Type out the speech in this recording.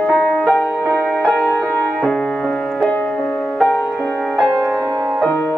(no speech)